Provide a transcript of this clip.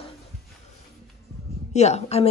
Yeah, I